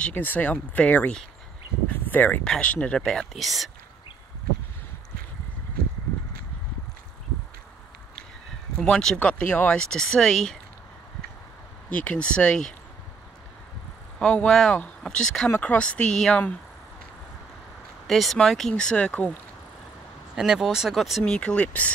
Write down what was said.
As you can see, I'm very, very passionate about this. And once you've got the eyes to see, you can see. Oh wow, I've just come across their smoking circle, and they've also got some eucalypts.